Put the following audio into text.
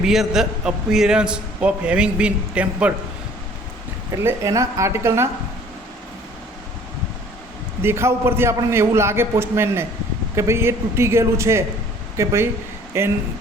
Bear the appearance of having been tampered. એટલે એના આર્ટિકલના દેખાવ ઉપરથી આપણને એવું લાગે પોસ્ટમેનને કે ભાઈ, એ તૂટી ગયેલું છે કે ભાઈ. એન.